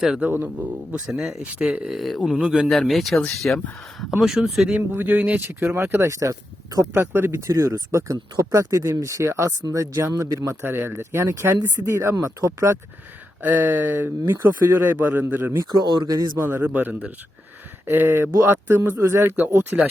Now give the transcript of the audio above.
Da onu bu sene işte ununu göndermeye çalışacağım. Ama şunu söyleyeyim, bu videoyu niye çekiyorum arkadaşlar? Toprakları bitiriyoruz. Bakın, toprak dediğimiz şey aslında canlı bir materyaldir. Yani kendisi değil ama toprak mikroflorayı barındırır, mikroorganizmaları barındırır. Bu attığımız özellikle ot ilaçları.